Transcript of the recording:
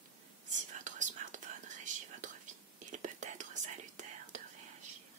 Si votre smartphone régit votre vie, il peut être salutaire de réagir.